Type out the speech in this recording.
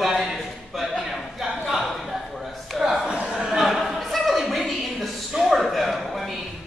That it isn't, but you know, God will do that for us. So. It's not really windy in the store, though. I mean,